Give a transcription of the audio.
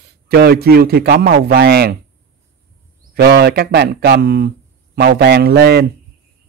Trời chiều thì có màu vàng. Rồi các bạn cầm màu vàng lên.